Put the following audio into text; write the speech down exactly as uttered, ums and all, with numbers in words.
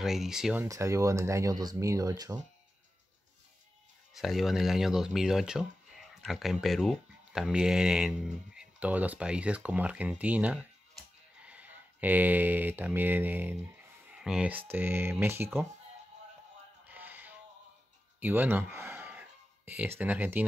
Reedición salió en el año dos mil ocho. Salió en el año dos mil ocho acá en Perú, también en, en todos los países como Argentina, eh, también en este, México. Y bueno, este, en Argentina.